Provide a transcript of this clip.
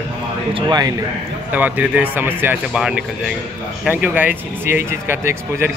कुछ हुआ ही नहीं, तब आप धीरे धीरे समस्या से बाहर निकल जाएंगे। Thank you guys, इसी यही चीज़ कहते हैं एक्सपोजर।